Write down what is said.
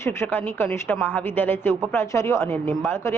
शिक्षकांनी कनिष्ठ महाविद्यालयाचे उपप्राचार्य अनिल निंबाळकर.